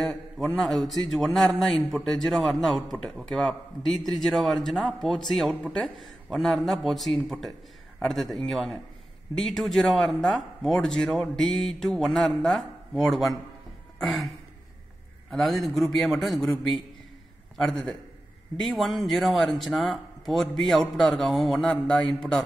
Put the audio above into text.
ஒன்றா சி ஒன்னாக இருந்தால் இன்புட்டு, ஜீரோவாக இருந்தால் அவுட்புட்டு. ஓகேவா? D3 ஜீரோவாக இருந்துச்சுன்னா board C output, ஒன்னாக இருந்தால் board C input. அடுத்தது இங்கே வாங்க. D2 ஜீரோவாக இருந்தால் mode 0, D2 ஒன்னாக இருந்தால் மோடு 1. அதாவது இது குரூப் ஏ மட்டும், இது குரூப் பி. அடுத்தது D1 ஜீரோவாக இருந்துச்சுன்னா போர்ட் பி அவுட்புட்டாக இருக்கும், ஒன்னாக இருந்தால் இன்புட்டாக.